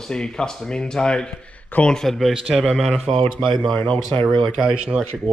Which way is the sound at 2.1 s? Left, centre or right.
Centre.